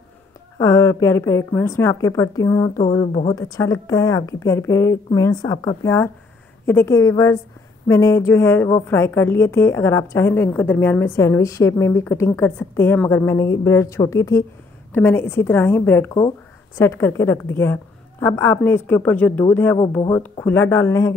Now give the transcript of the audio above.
और प्यारे प्यारे कमेंट्स मैं आपके पढ़ती हूँ तो बहुत अच्छा लगता है आपके प्यारे प्यारे कमेंट्स, आपका प्यार। ये देखिए व्यूअर्स, मैंने जो है वो फ्राई कर लिए थे। अगर आप चाहें तो इनको दरमियान में सैंडविच शेप में भी कटिंग कर सकते हैं, मगर मैंने ब्रेड छोटी थी तो मैंने इसी तरह ही ब्रेड को सेट करके रख दिया है। अब आपने इसके ऊपर जो दूध है वो बहुत खुला डालना है।